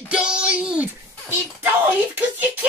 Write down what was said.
Died! It died because you